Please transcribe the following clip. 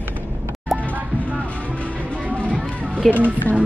Getting some